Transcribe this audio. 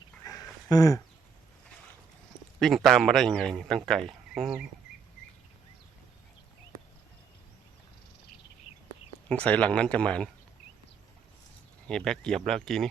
วิ่งตามมาได้ยังไงนี่ตั้งไกล สงสัยหลังนั้นจะหมาน เฮแบ็กเหยียบแล้วกี้นี้